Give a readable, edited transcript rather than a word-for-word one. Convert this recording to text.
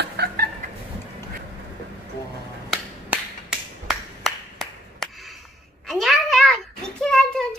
안녕하세요. 미키삼촌.